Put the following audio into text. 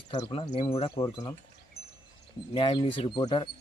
తరఫున మేము కూడా కోరుతున్నాం. న్యాయం న్యూస్ రిపోర్టర్.